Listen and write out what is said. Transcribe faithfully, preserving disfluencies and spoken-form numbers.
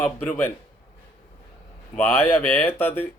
അബ്രുവൻ. വായവേതത്.